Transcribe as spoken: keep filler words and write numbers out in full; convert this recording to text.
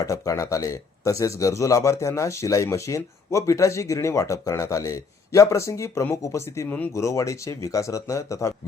वाटप करण्यात आले. तसेच गरजू लाभार्थ्यांना शिलाई मशीन व पिठाची गिरणी वाटप करण्यात आले. या प्रसंगी प्रमुख उपस्थिती म्हणून गुरववाडीचे विकासरत्न तथा.